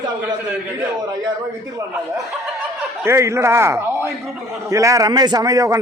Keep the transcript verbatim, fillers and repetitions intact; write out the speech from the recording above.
Video ஒரு ஐயாயிரம் ரூபாய் வித்துக்கலாம். ஏய், இல்லைடா. அவன் குரூப்ல போட்டு. இல்லை, ரமேஷ் அமைதியாக உட்காந்து.